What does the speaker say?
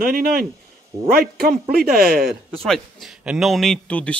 99. Right completed. That's right. And no need to